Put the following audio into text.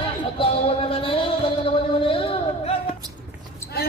At naman na yan. Galing naman naman na yan.